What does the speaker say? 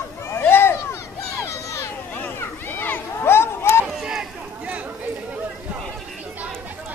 Aê! Vamos, vamos!